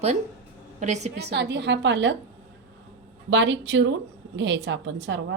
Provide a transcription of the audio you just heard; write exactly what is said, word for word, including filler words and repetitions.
आपण रेसिपी आधी हा पालक बारीक चिरून घ्यायचा आपण सर्वात.